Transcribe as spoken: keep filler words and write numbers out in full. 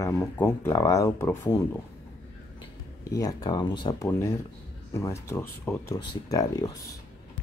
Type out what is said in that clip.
Vamos con clavado profundo. Y acá vamos a poner nuestros otros sicarios.